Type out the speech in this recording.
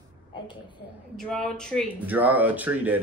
I can't feel it. Draw a tree. Draw a tree that.